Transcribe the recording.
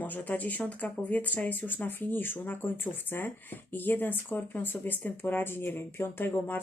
Że ta dziesiątka powietrza jest już na finiszu, na końcówce i jeden skorpion sobie z tym poradzi, nie wiem, 5 marca.